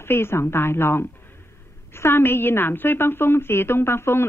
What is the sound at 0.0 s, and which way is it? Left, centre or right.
A woman's voice, left.